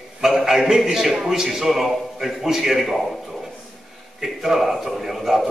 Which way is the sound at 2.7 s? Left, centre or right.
Centre.